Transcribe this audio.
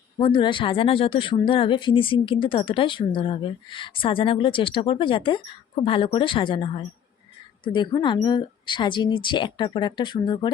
বন্ধুরা, সাজানো যত সুন্দর হবে ফিনিশিং কিন্তু ততটাই সুন্দর হবে। সাজানোগুলো চেষ্টা করবে যাতে খুব ভালো করে সাজানো হয়। তো দেখুন, আমিও সাজিয়ে নিচ্ছি একটার পর একটা সুন্দর করে।